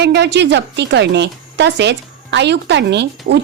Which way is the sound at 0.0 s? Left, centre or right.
Right.